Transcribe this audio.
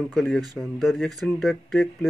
Chemical reaction. The reaction that take place.